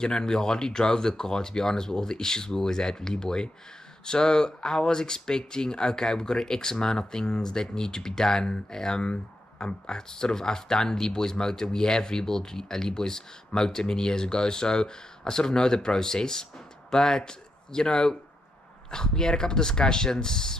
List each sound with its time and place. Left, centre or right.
0.0 s speech: left
9.0 s speech: left
9.8 s speech: left